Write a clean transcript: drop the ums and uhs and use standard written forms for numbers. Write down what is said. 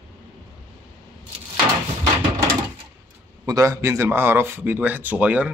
وده بينزل معاها رف بيد واحد صغير.